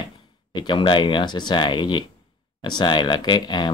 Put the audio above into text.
Thì trong đây nó sẽ xài cái gì? Nó xài là cái.